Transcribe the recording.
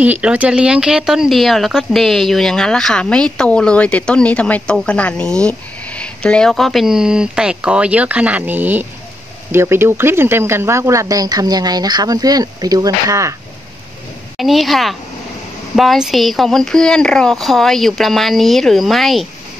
เราจะเลี้ยงแค่ต้นเดียวแล้วก็เดอยู่อย่างนั้นละค่ะไม่โตเลยแต่ต้นนี้ทำไมโตขนาดนี้ แล้วก็เป็นแตกกอเยอะขนาดนี้ เดี๋ยวไปดูคลิปเต็มๆกันว่ากุหลาบแดงทำยังไงนะคะเพื่อนๆไปดูกันค่ะ อันนี้ค่ะ บอนสีของเพื่อนๆรอคอยอยู่ประมาณนี้หรือไม่